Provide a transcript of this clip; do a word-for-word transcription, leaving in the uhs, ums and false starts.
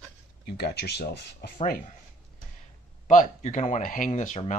You've got yourself a frame. But you're gonna wanna hang this or mount.